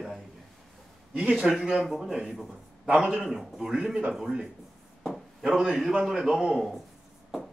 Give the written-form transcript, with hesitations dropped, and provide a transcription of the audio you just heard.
이게 제일 중요한 부분이에요. 이 부분. 나머지는요, 논리입니다. 논리. 여러분들 일반론에 너무